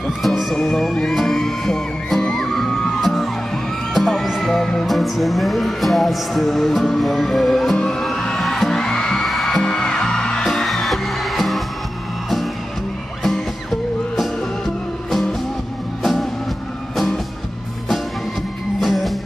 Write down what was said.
I felt so lonely in your company. I was loving, it's an ache I still remember. We can get it.